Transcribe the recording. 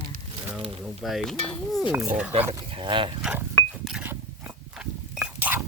เอาลงไป โอ้แป๊บนึงค่ะ